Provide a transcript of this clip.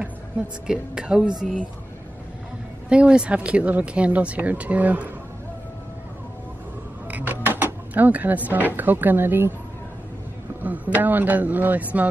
Let's get cozy. They always have cute little candles here too. That one kind of smells coconutty. That one doesn't really smell.